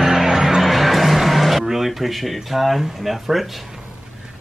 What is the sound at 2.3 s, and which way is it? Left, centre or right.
Speech, centre.